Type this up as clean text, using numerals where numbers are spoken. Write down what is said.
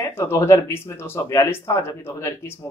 तो 2020 में 242 था, जबकि 2021 में।